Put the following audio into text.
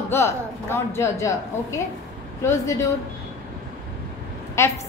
G, not J, J. Okay. Close the door. F.